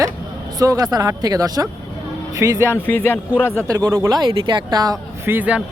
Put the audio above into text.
চৌগাছার হাট থেকে দর্শক ফ্রিজিয়ান কুরাস জাতের গরুগুলা। এদিকে একটা ফ্রিজিয়ান।